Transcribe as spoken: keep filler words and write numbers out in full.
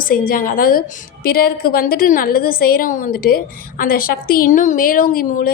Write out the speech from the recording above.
செஞ்சாங்க. அதாவது பிறருக்கு வந்துட்டு நல்லது செய்கிறவங்க வந்துட்டு அந்த சக்தி இன்னும் மேலோங்கி மூல.